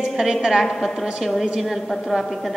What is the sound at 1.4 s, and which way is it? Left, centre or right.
Speech, centre.